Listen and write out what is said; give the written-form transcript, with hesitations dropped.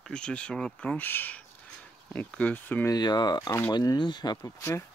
Que j'ai sur la planche. Donc semé il y a un mois et demi à peu près.